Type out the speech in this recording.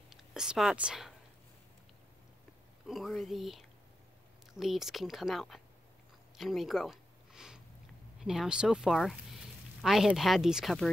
Spots where the leaves can come out and regrow. Now, so far, I have had these covered.